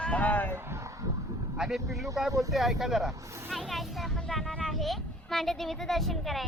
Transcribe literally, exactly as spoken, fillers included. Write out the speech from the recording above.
Bye. आणि पिल्लू काय बोलते ऐका जरा. हाय गाईस, तर आपण जाणार आहे मांढरदेवीचं दर्शन करायला.